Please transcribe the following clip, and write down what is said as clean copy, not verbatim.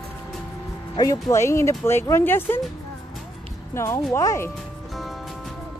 Are you playing in the playground, Justin? No, why?